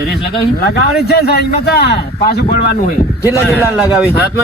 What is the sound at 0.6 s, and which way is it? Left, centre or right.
A man's voice, left.